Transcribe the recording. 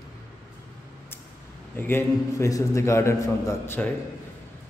Again faces the garden from that side.